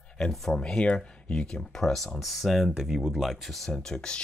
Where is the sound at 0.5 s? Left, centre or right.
Centre.